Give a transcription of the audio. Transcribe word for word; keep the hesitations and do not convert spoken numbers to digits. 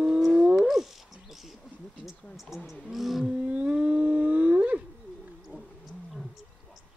Look, this one's.